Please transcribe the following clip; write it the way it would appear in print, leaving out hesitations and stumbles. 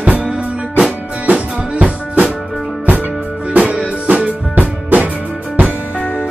A good day's harvest for your soup.